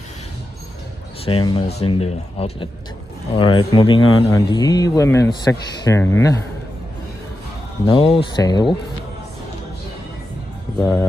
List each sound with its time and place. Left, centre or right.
1.2 s speech: centre
7.8 s speech: centre
10.8 s speech: centre